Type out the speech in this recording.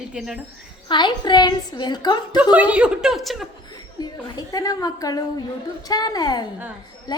ಹೇಳ್ತೀನಿ ನೋಡು. Hi friends, welcome to YouTube. ರೈತನ ಮಕ್ಕಳು ಯೂಟ್ಯೂಬ್ ಚಾನೆಲ್.